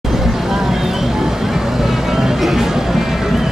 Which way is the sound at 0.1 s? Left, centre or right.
Centre.